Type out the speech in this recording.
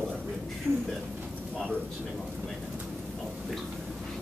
That ridge that moderate sitting on command. Please.